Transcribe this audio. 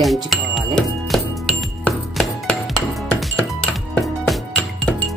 ఉంచుకోవాలి.